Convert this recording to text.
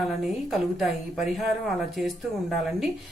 అనేవి కలుగుతాయి. ఈ పరిహారం అలా చేస్తూ ఉండాలండి.